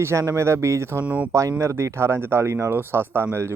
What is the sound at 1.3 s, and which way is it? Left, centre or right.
Speech, right.